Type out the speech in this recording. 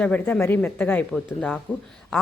పెడితే మరీ మెత్తగా అయిపోతుంది ఆకు.